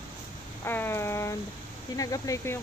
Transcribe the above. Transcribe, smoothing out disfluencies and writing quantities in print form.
And pinag-apply ko yung